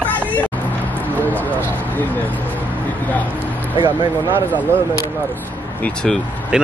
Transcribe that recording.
They got mangonadas. I love mangonadas. Me too. They